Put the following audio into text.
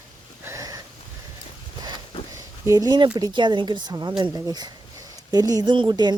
എലീനെ പിടിക്കാതെ എനിക്കൊരു സമാധാനമില്ല ഗൈസ്. എലി ഇതും കൂട്ടി.